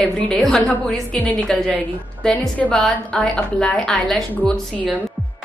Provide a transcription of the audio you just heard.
Every day, वरना पूरी skin ही निकल जाएगी। Then इसके बाद I apply eyelash growth serum.